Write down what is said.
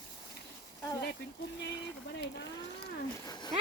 สิได้เป็นกลุ่มใหญ่ก็บ่ได้นะ